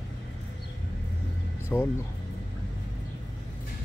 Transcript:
Solo.